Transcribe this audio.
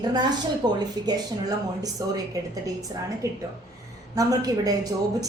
International ക്വാളിഫിക്കേഷനുള്ള Montessori ഒക്കെ എടുത്ത ടീച്ചറാണ് കിട്ടും. നമ്മൾക്കിവിടെ ജോബ്.